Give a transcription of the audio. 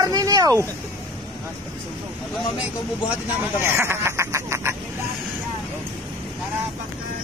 Arnilio. Mamaya ikaw bubuhatin namin kami. Para pagka.